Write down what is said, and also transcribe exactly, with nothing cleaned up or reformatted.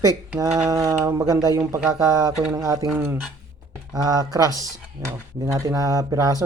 Na maganda yung pagkakakuha ng ating uh, crust. You know, hindi natin na piraso.